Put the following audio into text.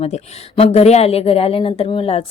मग घरी आले. घरी आल्यानंतर मी म्हणलं आज.